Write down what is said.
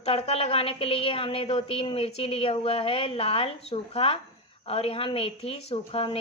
तड़का लगाने के लिए हमने 2-3 मिर्ची लिया हुआ है लाल सूखा, और यहाँ मेथी सूखा हमने।